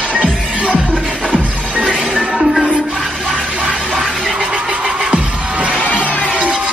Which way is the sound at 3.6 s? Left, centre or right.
Centre.